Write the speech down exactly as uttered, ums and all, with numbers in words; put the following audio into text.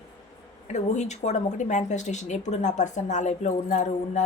అంటే ఊహించుకోవడం ఒకటి, మేనిఫెస్టేషన్ ఎప్పుడు నా పర్సన్ నా లైఫ్లో ఉన్నారు ఉన్నారు.